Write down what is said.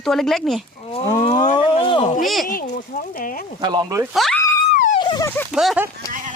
ตัวเล็กๆนี่ นี่ งูท้องแดง อ่ะลองดูดิ เบิร์ด